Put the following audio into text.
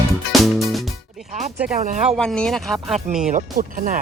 สวัสดีครับเจอกันนะฮะวันนี้นะครับอาจมีรถขุดขนาด